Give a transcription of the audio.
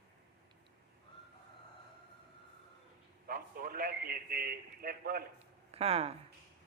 20และ44เลขเบิ้ล ค่ะ